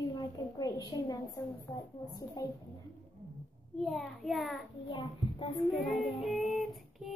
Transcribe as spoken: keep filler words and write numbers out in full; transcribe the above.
Like a Greatest Showman song, like what's your favourite? Yeah, yeah, yeah. That's a good idea.